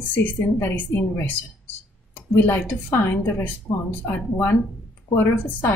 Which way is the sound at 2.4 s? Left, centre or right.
Left.